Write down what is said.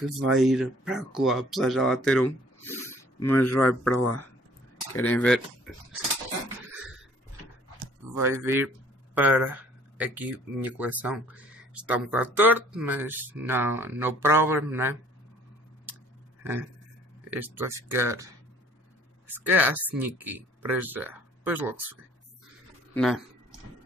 Que vai ir para lá, apesar de já lá ter um, mas vai para lá. Querem ver? Vai vir para aqui minha coleção. Está um bocado torto, mas não, no problem, né? É, este vai ficar se calhar assim aqui, para já. Depois logo se vê, né?